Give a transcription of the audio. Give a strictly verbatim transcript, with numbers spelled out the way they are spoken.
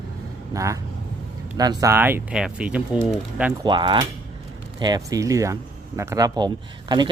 นะ ด้านซ้ายแถบสีชมพู ด้านขวา แถบสีเหลืองนะครับผมคันนี้ก็